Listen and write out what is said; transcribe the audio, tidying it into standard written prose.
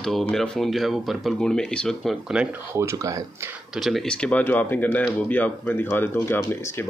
तो मेरा फ़ोन जो है वो पर्पल मोड में इस वक्त कनेक्ट हो चुका है। तो चलें इसके बाद जो आपने करना है वो भी आपको मैं दिखा देता हूँ कि आपने इसके।